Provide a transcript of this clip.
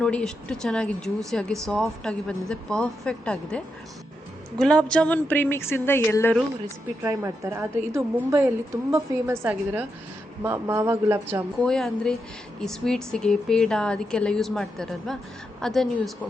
ನೋಡಿ ಎಷ್ಟು ಚೆನ್ನಾಗಿ ಜ್ಯೂಸಿಯಾಗಿ ಸಾಫ್ಟಾಗಿ ಬಂದಿದೆ, ಪರ್ಫೆಕ್ಟ್ ಆಗಿದೆ. ಗುಲಾಬ್ ಜಾಮೂನ್ ಪ್ರೀಮಿಕ್ಸಿಂದ ಎಲ್ಲರೂ ರೆಸಿಪಿ ಟ್ರೈ ಮಾಡ್ತಾರೆ, ಆದರೆ ಇದು ಮುಂಬೈಯಲ್ಲಿ ತುಂಬ ಫೇಮಸ್ ಆಗಿದ್ರೆ ಮಾವಾ ಗುಲಾಬ್ ಜಾಮೂನ್. ಕೋಯಾ ಅಂದರೆ ಈ ಸ್ವೀಟ್ಸಿಗೆ, ಪೇಡ ಅದಕ್ಕೆಲ್ಲ ಯೂಸ್ ಮಾಡ್ತಾರಲ್ವ, ಅದನ್ನು ಯೂಸ್.